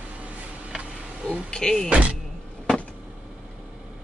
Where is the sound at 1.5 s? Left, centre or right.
Centre.